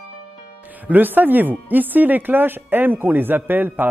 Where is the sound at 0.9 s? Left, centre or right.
Right.